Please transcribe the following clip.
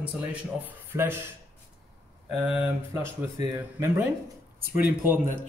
Installation of Flash flush with the membrane. It's really important that